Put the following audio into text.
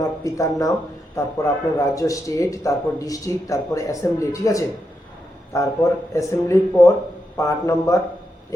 পিতার নাম, তারপর আপনার রাজ্য স্টেট, তারপর ডিস্ট্রিক্ট, তারপর অ্যাসেম্বলি, ঠিক আছে? তারপর অ্যাসেম্বলির পর পার্ট নাম্বার।